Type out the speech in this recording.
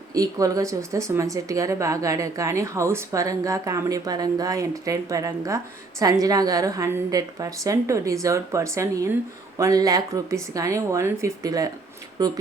ఈక్వల్గా చూస్తే సుమన్ శెట్టి గారే బాగా ఆడారు. కానీ హౌస్ పరంగా, కామెడీ పరంగా, ఎంటర్టైన్ పరంగా సంజన గారు 100% deserved person in 1 lakh rupees కానీ 150 రూపీస్.